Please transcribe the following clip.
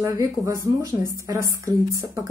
Человеку возможность раскрыться, показать.